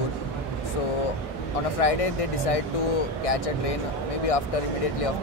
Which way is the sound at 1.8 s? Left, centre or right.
Left.